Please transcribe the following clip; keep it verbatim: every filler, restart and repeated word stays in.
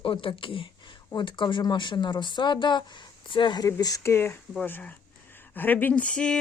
Отакі. От така вже машина розсада. Це гребішки, боже, гребінці.